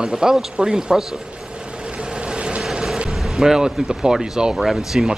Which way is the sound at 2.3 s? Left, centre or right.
Right.